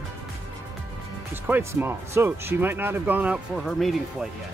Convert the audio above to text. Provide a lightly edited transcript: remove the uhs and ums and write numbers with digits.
She's quite small, so she might not have gone out for her mating flight yet.